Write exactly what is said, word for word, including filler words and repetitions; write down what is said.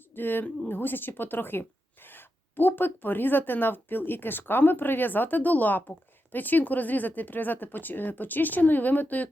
е, гусячі потрохи. Пупик порізати навпіл і кишками прив'язати до лапок. Печінку розрізати і прив'язати почищеною вимитою.